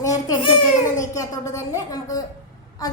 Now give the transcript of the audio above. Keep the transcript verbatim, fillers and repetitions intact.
നേരത്തെ എടുത്ത് വെച്ചേക്കുന്ന നെയ്ക്കകത്തോട്ട് തന്നെ നമുക്ക്.